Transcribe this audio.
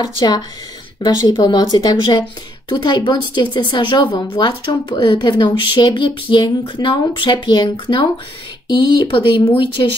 Waszej pomocy. Także tutaj bądźcie cesarzową, władczą, pewną siebie, piękną, przepiękną i podejmujcie